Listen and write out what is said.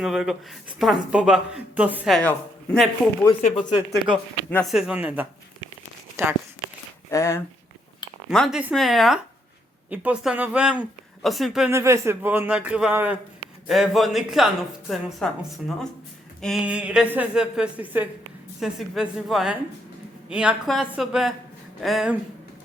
Nowego SpongeBoba to serio. Nie próbuj się, bo sobie tego na sezon nie da. Tak. Mam Disneya i postanowiłem o pewne wersje, bo nagrywałem Wojny Klanów, które musiałem usunąć. I recenzję pierwszych trzech części Gwiezdnych Wojen. I akurat sobie.